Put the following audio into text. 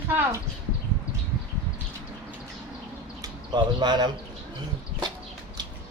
ข้าว พอมันมานำ